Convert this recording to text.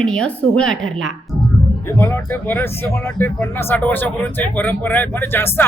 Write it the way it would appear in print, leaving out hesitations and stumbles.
सोहळा ठरला. हे मला वाटते बरेच, मला वाटते 50-60 वर्षापूर्वीची परंपरा आहे, म्हणजे जास्त.